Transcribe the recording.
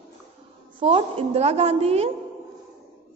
Fourth, Indira Gandhi.